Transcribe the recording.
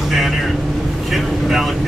Banner, Ken Balica.